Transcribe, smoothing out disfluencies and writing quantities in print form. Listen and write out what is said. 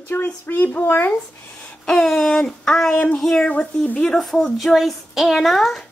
Joyce Reborns, and I am here with the beautiful Joyceanna.